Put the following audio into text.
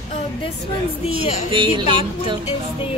This one's the back one is the